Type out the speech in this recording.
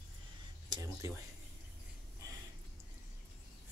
Chạy mất tiêu rồi.